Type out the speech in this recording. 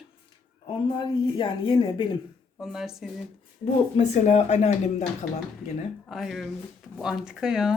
Onlar yani yeni benim. Onlar senin. Bu mesela anneannemden kalan gene. Ay bu antika ya.